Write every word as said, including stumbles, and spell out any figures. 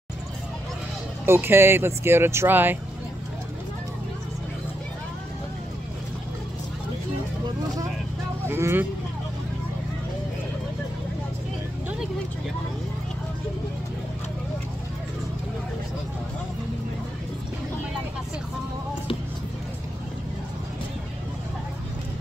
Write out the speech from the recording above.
Okay, let's give it a try. Mm-hmm.